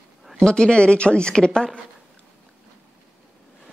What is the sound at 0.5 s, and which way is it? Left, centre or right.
Speech, centre.